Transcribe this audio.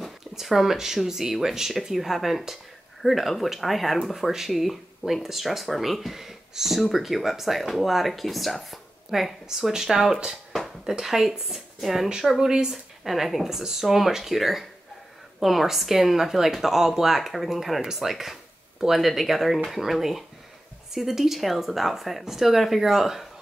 It's from Choozi, which if you haven't heard of, which I hadn't before she linked this dress for me, super cute website, a lot of cute stuff. Okay, switched out the tights and short booties, and I think this is so much cuter. A little more skin. I feel like the all black, everything kind of just like blended together and you can really see the details of the outfit. Still gotta figure out